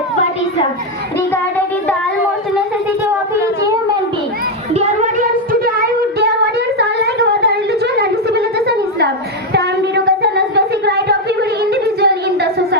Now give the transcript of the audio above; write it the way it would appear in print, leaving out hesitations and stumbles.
But Islam regarded it the almost necessity of each human being. Dear audience, today I would, dear audience, unlike other religion and civilization, Islam termed education as basic right of every individual in the society.